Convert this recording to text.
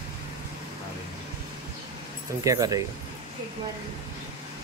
तुम क्या कर रही हो?